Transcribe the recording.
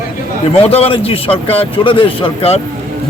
যে মমতা ব্যানার্জির সরকার, চোরেদের সরকার।